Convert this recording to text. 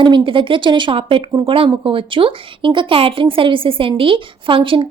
మనం ఇంటి దగ్గర చిన్న షాప్ పెట్టుకుని కూడా అమ్ముకోవచ్చు. ఇంకా క్యాటరింగ్ సర్వీసెస్ అండి. ఫంక్షన్.